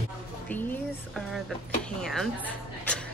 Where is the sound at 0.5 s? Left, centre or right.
Centre.